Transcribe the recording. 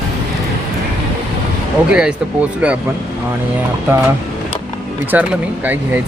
Okay गाईस, तर पोहोचलो आहे आपण आणि आता विचारलं मी काय घ्यायचं.